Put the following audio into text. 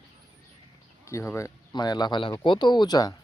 কীভাবে মানে লাফায় লাফায় কত উঁচা।